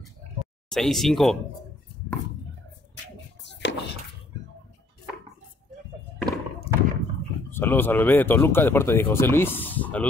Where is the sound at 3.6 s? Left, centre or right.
Left.